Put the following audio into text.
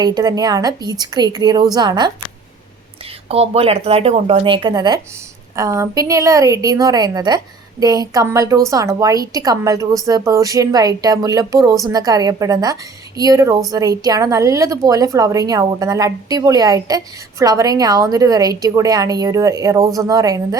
Rate തന്നെയാണ്. Peach ക്രീക്രി rose ആണ് കോംബോയിൽ അടുത്തതായിട്ട് കൊണ്ടുവന്നേക്കുന്നത്. പിന്നെയുള്ള വെറൈറ്റി എന്ന് പറയുന്നത് ദേ കമ്മൽ റോസാണ്. വൈറ്റ് കമ്മൽ rose, Persian white, മുല്ലപ്പൂ റോസ് എന്നൊക്കെ അറിയപ്പെടുന്ന ഈ ഒരു റോസ് വെറൈറ്റിയാണ്. നല്ലതുപോലെ ഫ്ലവറിങ് ആവും കേട്ടോ. നല്ല അടിപൊളിയായിട്ട് ഫ്ലവറിങ് ആവുന്നൊരു വെറൈറ്റി കൂടെയാണ് ഈ ഒരു റോസ് എന്ന് പറയുന്നത്.